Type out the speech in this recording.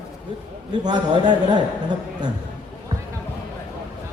หรือพาถอยได้ก็ได้นะครับ